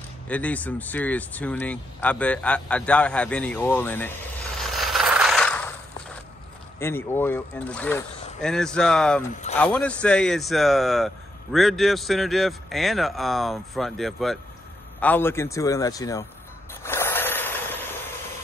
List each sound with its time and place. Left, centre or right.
0.3 s speech: centre
4.6 s a sound: centre
6.8 s speech: centre
9.3 s speech: left
9.6 s a man's voice: centre
16.8 s a sound: centre